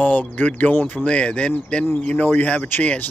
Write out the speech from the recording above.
All good going from there. Then you know you have a chance.